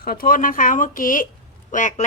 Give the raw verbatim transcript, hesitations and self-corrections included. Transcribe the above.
ขอโทษนะคะเมื่อกี้แหวก